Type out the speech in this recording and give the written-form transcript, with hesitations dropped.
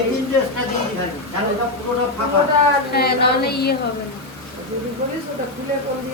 তিনটে এক্সট্রা দিয়েছি খালি, কেন এটা পুরোটা ফাঁকা। হ্যাঁ, নাহলে ইয়ে হবে না। যদি বলিস ওটা খুলে কোন।